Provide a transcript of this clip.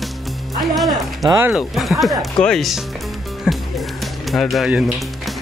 Hello. Kois. Ada yun, no.